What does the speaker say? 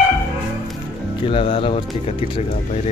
கீழே வேற ஒருத்தி கத்திட்டு இருக்கா. பயிர்.